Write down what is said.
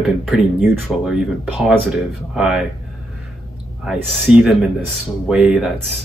Been pretty neutral or even positive. I see them in this way that's